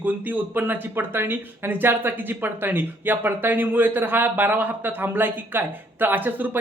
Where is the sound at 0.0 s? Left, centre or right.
Right.